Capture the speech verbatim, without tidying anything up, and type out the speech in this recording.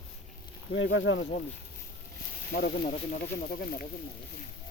তুমি এই পাশে আনো, চল। মারো, কেন মারো, কেন মারো, কেন মারো, কেন মারো, কেন মারো, কেন।